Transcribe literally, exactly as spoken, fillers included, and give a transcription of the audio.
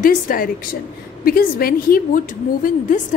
This direction, because when he would move in this